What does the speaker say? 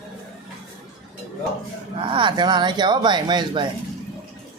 હા, ધણા નાખ્યા હો ભાઈ મહેશભાઈ.